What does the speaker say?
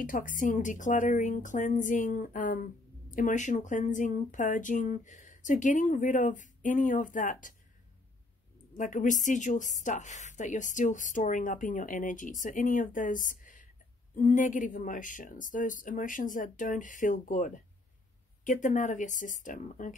Detoxing, decluttering, cleansing, emotional cleansing, purging. So getting rid of any of that like residual stuff that you're still storing up in your energy. So any of those negative emotions, those emotions that don't feel good, get them out of your system.